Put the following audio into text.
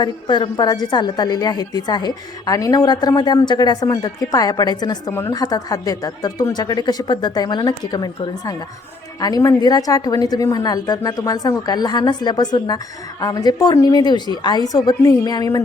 परंपरा जी चालत आलेली आहे तीच आहे. आणि नवरात्रामध्ये आमच्याकडे असं म्हणतात की पाया पडायचं नसतं म्हणून हातात हात देतात. तर तुमच्याकडे कशी पद्धत आहे मला नक्की कमेंट करून सांगा. आणि मंदिराच्या आठवणी तुम्ही म्हणाल तर ना तुम्हाला सांगू का, लहान असल्यापासून ना म्हणजे पौर्णिमे दिवशी आईसोबत नेहमी आम्ही.